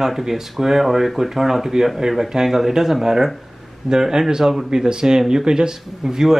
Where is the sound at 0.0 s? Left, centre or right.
Centre.